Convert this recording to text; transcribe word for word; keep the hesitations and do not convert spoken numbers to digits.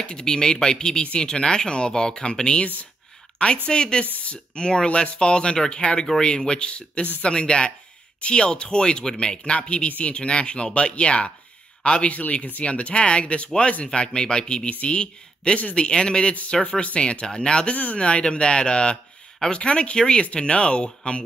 To be made by P B C International of all companies. I'd say this more or less falls under a category in which this is something that T L Toys would make, not P B C International, but yeah. Obviously, you can see on the tag, this was in fact made by P B C. This is the animated Surfer Santa. Now, this is an item that, uh, I was kinda curious to know, um,